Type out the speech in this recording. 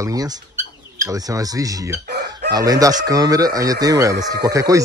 Galinhas, elas são as vigias. Além das câmeras, ainda tenho elas, que qualquer coisa.